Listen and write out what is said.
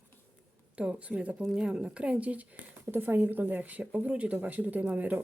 To w sumie zapomniałam nakręcić, bo to fajnie wygląda, jak się obróci. To właśnie tutaj mamy.